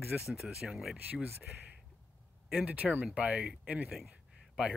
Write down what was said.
Existence to this young lady. She was indetermined by anything, by her.